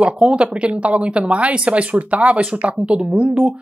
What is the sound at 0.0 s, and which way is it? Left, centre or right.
Speech, right.